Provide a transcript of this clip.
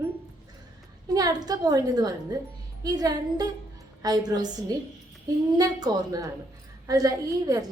ഇനി അടുത്ത പോയിന്റ് എന്ന് പറയുന്നത് ഈ രണ്ട് ഐബ്രോസിന്റെയും ഇന്നർ കോർണറാണ്. അതിൽ ഈ വിരൽ.